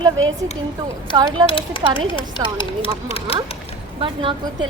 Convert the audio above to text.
వేసి తింటూ, కర్డ్లో వేసి కర్రీ చేస్తా ఉన్నింది మా అమ్మ. బట్ నాకు.